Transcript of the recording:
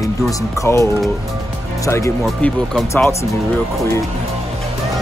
Endure some cold. Try to get more people to come talk to me real quick.